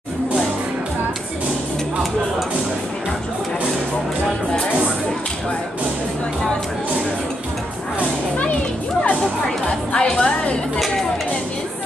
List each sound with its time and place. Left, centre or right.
9.7 s music: left